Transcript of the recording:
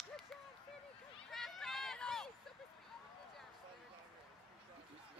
Good job, Sydney. Super speed. Good job, Sydney.